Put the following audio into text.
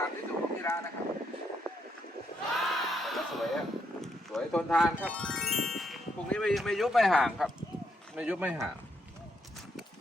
ที่สุดของที่ร้านนะครับ แต่ก็สวยอะ สวยทนทานครับ พวกนี้ไม่ยุบไม่ห่างครับ ไม่ยุบไม่ห่าง